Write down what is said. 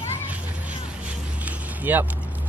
Yep.